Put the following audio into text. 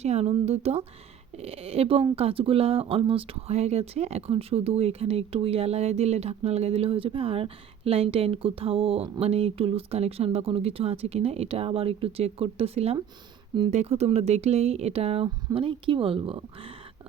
আনন্দিত। এবং কাজগুলা অলমোস্ট হয়ে গেছে, এখন শুধু এখানে একটু ইয়া লাগাই দিলে, ঢাকনা লাগাই দিলে হয়ে যাবে। আর লাইন টাইন কোথাও মানে একটু লুজ কানেকশান বা কোনো কিছু আছে কিনা এটা আবার একটু চেক করতেছিলাম। দেখো তোমরা দেখলেই এটা মানে কি বলবো।